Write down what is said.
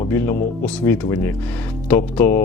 Мобільному освітленні. Тобто.